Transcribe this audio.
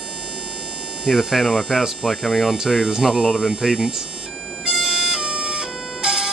Hear the fan on my power supply coming on too. There's not a lot of impedance.